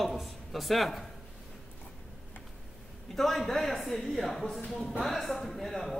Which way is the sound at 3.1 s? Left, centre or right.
Centre.